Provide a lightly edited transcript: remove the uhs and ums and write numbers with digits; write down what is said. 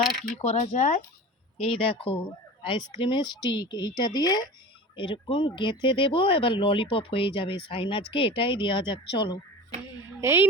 কি করা যায়? এই দেখো আইসক্রিমের স্টিক, এইটা দিয়ে এরকম গেঁথে দেবো, এবার ললিপপ হয়ে যাবে। সাইনাজকে এটাই দেওয়া যাক, চলো। এই।